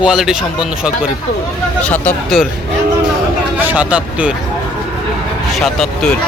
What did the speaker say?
Quality সম্পন্ন সব গরু। 77, 77, 77।